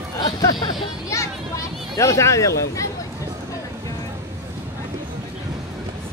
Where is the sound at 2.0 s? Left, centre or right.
Left.